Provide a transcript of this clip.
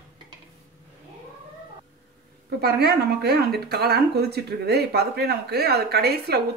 இப்போ பாருங்கள், நமக்கு அங்கிட்டு காளான் கொதிச்சிட்டு இருக்குது. இப்போ அதுக்குள்ளேயே நமக்கு அது கடைசியில்.